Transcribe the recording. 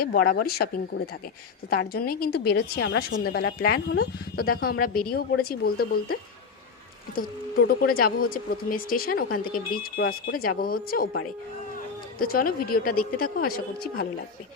বরাবরই শপিং করে থাকে, তো তার জন্যই কিন্তু বেরোচ্ছি আমরা। সন্ধ্যেবেলা প্ল্যান হলো। তো দেখো আমরা বেরিয়েও পড়েছি বলতে বলতে। তো টোটো করে যাব হচ্ছে প্রথমে স্টেশন, ওখান থেকে ব্রিজ ক্রস করে যাব হচ্ছে ওপারে। তো চলো ভিডিওটা দেখতে থাকো, আশা করছি ভালো লাগবে।